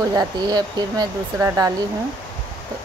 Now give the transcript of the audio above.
हो जाती है। फिर मैं दूसरा डाली हूँ। तो।